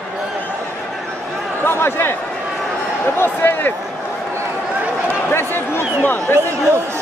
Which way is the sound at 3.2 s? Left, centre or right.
Left.